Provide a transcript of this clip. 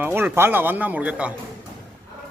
오늘 발 나왔나 모르겠다.